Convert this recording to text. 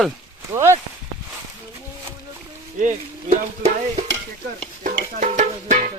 ए तुला उकला आहे. शेखर, ते मसाले.